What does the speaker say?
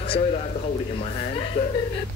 Sorry that I have to hold it in my hand, but.